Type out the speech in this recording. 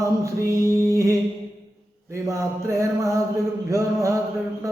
శ్రీ శ్రీమాత్రే నమః. శ్రీ గురుభ్యో నమః. శ్రీకృష్ణ.